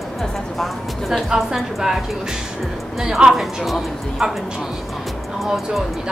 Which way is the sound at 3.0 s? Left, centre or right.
Centre.